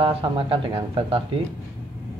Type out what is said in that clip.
Samakan dengan fret tadi.